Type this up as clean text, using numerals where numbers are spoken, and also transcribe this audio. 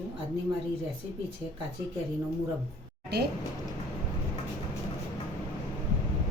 આજની મારી રેસીપી છે કાચી કેરીનો મુરબ્બો. માટે.